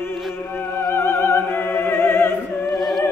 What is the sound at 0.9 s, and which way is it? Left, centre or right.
Opera, left.